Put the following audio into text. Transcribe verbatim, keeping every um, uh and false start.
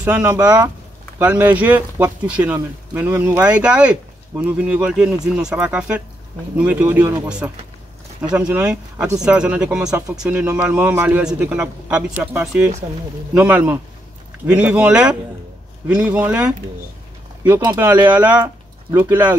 Desann anba, pral mèje, w ap touche nan men. Men nou menm nou va egare. Bon, nou vin révolter, nou di non, sa pa ka fèt. Nou mete yo deyò nan pòs sa. Nan sa m di nan, à tout ça, zòn nan te kòmanse à fonctionner normalement, malheureusement, c'était qu'on a habitué à passer normalement. Vin rive en l'air, vin rive en l'air, yo campé en l'air là, bloqué la.